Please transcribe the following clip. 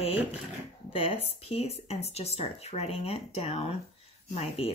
Take this piece and just start threading it down my bead.